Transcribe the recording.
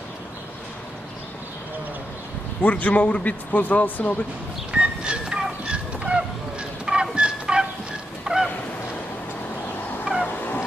Vur cuma vur bir poz daha alsın abi.